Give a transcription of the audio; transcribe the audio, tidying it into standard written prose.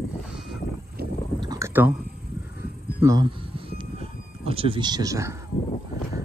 Kto? No, oczywiście, że